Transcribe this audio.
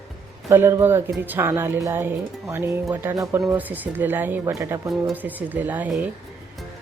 Colour बघा किती छान आलेला आहे आणि वाटाणा पण व्यवस्थित शिजलेला आहे, बटाटा पण व्यवस्थित शिजलेला आहे.